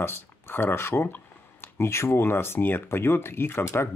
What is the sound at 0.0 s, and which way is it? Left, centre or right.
Speech, left.